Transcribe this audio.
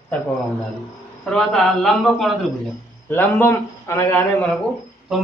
తక్కువగా ఉండాలి. తర్వాత లంబకోణ త్రిభుజం. లంబం అనగానే మనకు 90.